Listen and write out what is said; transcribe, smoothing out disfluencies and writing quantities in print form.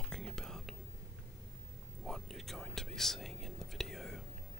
Talking about what you're going to be seeing in the video.